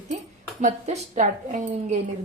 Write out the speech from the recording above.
ಮತ್ತೆ ಸ್ಟಾರ್ಟ್ ಹಿಂಗೆ.